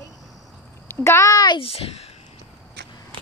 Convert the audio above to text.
Guys!